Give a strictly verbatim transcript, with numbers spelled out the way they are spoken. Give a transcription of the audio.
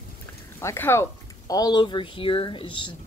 I like how all over here is just